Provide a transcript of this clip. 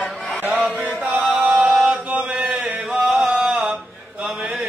पिता त्वमेव।